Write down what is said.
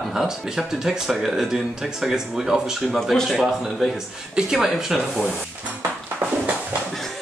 Hat. Ich habe den Text vergessen, wo ich aufgeschrieben habe, welche Sprachen in welches. Ich gehe mal eben schnell holen.